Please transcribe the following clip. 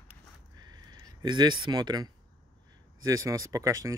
И здесь смотрим. Здесь у нас пока что ничего.